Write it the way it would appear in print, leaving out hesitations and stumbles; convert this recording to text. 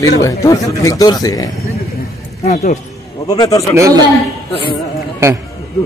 ತೋರಿಸಿ, ಹೀಗೆ ತೋರಿಸಿ. ಹಾಂ, ತೋರಿಸಿ. ಒಬ್ಬೊಬ್ಬರೇ ತೋರಿಸ್ಬೇಕು. ಹಾಂ.